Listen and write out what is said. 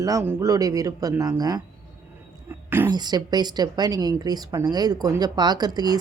எல்லாம் உங்களுடைய விருப்பம்தாங்க. Step by ஸ்டெப்பாக நீங்கள் இன்க்ரீஸ் பண்ணுங்கள். இது கொஞ்சம் பார்க்குறதுக்கு.